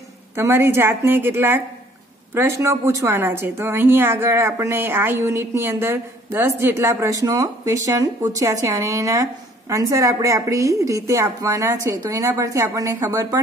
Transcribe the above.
તમારી જાતને કેટલાક પ્રશ્નો પૂછવાના છે. તો અહીં આગળ આપણને આ યુનિટની અંદર 10 જેટલા પ્રશ્નો, ક્વેશ્ચન પૂછ્યા છે અને એના આન્સર આપણે આપણી રીતે આપવાના છે. તો એના પરથી આપણને ખબર પડશે.